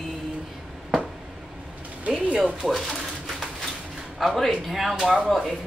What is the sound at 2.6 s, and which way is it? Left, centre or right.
Speech, right.